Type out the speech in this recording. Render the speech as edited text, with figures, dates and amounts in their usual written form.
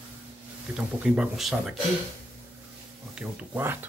Aqui tá um pouquinho bagunçado aqui. Aqui é outro quarto.